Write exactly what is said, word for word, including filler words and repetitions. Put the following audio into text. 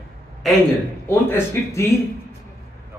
Engel. Und es gibt die